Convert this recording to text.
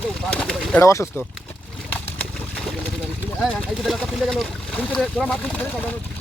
এটা অসুস্থ।